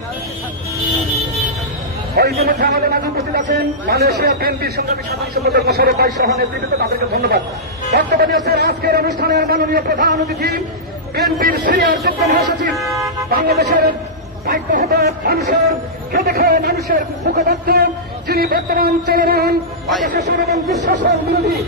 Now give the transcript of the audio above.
ইতিমধ্যে আমাদের মাঝে উপস্থিত আছেন মালয়েশিয়া বিএনপির সংগ্রামী সাধারণ সম্পাদক মোশাররফ ভাই সহ নেতৃবৃন্দ, তাদেরকে ধন্যবাদ। বক্তব্য দিয়েছেন আজকের অনুষ্ঠানের মাননীয় প্রধান অতিথি বিএনপির সিনিয়র যুগ্ম মহাসচিব, বাংলাদেশের দায়িত্বহত মানুষের, খেটে খাওয়া মানুষের মুখপাত্র, যিনি বর্তমান চলমান অপশাসন এবং দুঃশাসন বিরোধী।